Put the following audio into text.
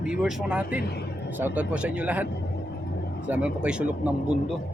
Viewers po natin. Shoutout po sa inyo lahat. Sama po kay sulok ng bundo.